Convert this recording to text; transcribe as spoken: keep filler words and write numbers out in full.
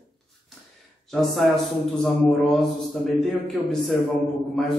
Já sai assuntos amorosos também. Tenho que observar um pouco mais.